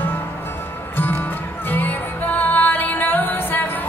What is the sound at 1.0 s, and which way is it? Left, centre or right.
Music, left.